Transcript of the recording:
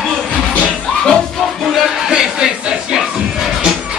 Don't smoke Buddha, can't stand sex, yes.